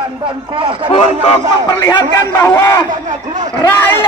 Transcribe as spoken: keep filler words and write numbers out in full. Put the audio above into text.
Untuk memperlihatkan bahwa rakyat.